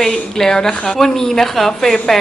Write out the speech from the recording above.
ย์อีกแล้วนะคะ วันนี้นะคะเฟย์แปล